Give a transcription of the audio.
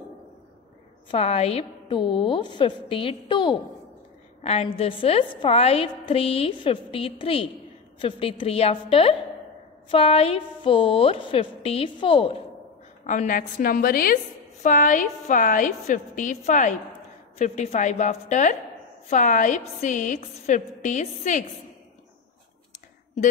5 2 52. And this is 5 3 53. 53 after 5 4 54. Our next number is 5 5 55. 55 after 5 6 56.